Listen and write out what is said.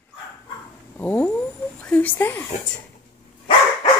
Oh, who's that?